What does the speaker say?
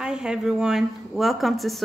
Hi everyone, welcome to